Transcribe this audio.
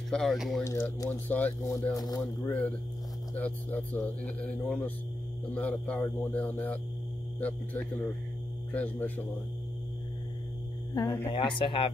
Power going at one site, going down one grid. That's an enormous amount of power going down that particular transmission line. And they also have